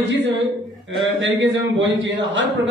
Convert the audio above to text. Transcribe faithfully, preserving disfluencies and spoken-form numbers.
जिस तरीके से हमें भोजन चाहिए था, हर प्रकार।